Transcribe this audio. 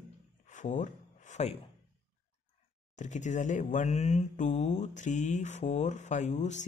4, 5. तर किती झाले? 1, 2, 3, 4, 5.